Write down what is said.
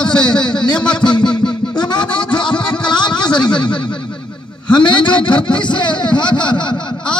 से नेमत थी, उन्होंने जो अपने कलाम के जरिए हमें जो धरती से उठाकर।